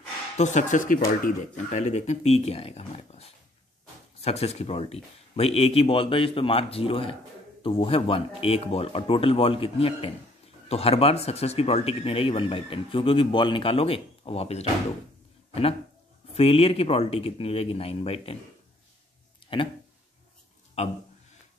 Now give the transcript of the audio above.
तो सक्सेस की प्रोबेबिलिटी देखते हैं, पहले देखते हैं पी क्या आएगा हमारे पास। सक्सेस की प्रोबेबिलिटी, भाई एक ही बॉल था जिस पे मार्क 0 है तो वो है 1, एक बॉल, और टोटल बॉल कितनी है 10। तो हर बार सक्सेस की प्रोबेबिलिटी कितनी रहेगी 1/10, क्यों? क्योंकि बॉल निकालोगे और वापस डाल दोगे, है ना। फेलियर की प्रोबेबिलिटी कितनी हो जाएगी 9/10, है ना। अब।